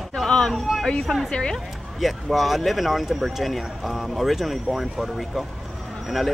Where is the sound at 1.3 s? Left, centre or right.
Centre.